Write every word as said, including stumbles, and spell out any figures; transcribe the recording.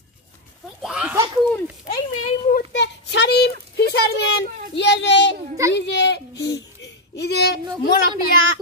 দেখুন এই এই মুহূর্তে শারিম ফিশারম্যান, ইয়ে যে এই যে এই যে মোরাপিয়া।